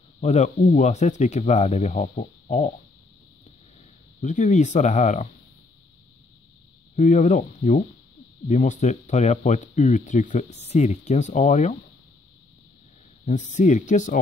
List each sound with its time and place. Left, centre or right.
0.2 s speech: left
4.2 s speech: left
7.0 s speech: left
13.2 s speech: left